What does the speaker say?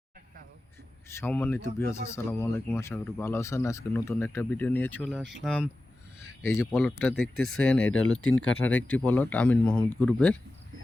সম্মানিত ভিউয়ার্স, আসসালামু আলাইকুম। আশা করি ভালো আছেন। আজকে নতুন একটা ভিডিও নিয়ে চলে আসলাম। এই যে প্লটটা দেখতেছেন, এটা হলো 3 কাঠার একটি প্লট, আমিন মোহাম্মদ গ্রুপের।